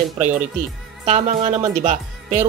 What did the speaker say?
Priority. Tama nga naman, di ba? Pero